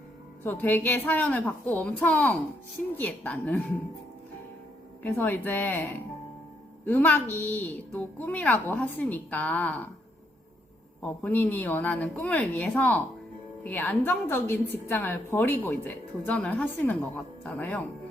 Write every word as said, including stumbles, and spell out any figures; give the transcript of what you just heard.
그래서 되게 사연을 받고 엄청 신기했다는. 그래서 이제 음악이 또 꿈이라고 하시니까 어, 본인이 원하는 꿈을 위해서 되게 안정적인 직장을 버리고 이제 도전을 하시는 것 같잖아요.